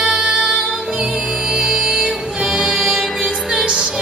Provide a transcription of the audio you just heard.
Tell me, where is the